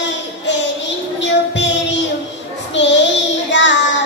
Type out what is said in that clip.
എരിഞ്ഞു പിരിയും സ്നേഹിത.